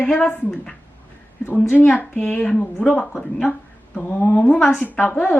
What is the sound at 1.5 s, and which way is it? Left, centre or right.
Speech, left.